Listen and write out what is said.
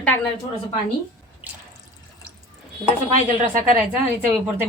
टाकणार थोडंसं पाणी, जसं पाहिजे रसा करायचा आणि चवीपुरतं.